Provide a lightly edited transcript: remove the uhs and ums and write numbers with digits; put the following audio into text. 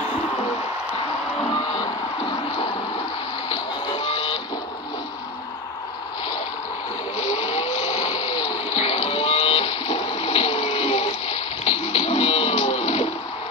(no speech)